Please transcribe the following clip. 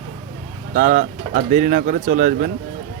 তারা আর দেরি না করে চলে আসবেন।